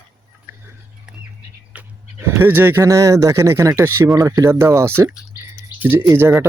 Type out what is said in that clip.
এই যে এখানে দেখেন, এখানে একটা সীমানার পিলার দেওয়া আছে। এই যে এই জায়গাটা।